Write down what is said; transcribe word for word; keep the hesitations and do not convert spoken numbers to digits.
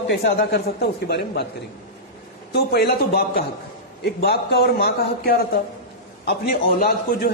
कैसा अदा कर सकता है, उसके बारे में बात करेंगे। तो पहला तो बाप का हक। एक बाप का और माँ का हक क्या रहता? अपनी औलाद को जो।